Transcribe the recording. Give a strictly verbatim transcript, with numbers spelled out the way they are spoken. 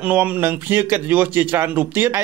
នាំនិងភ្ញៀវកិត្តិយសជាច្រើនរូបទៀត។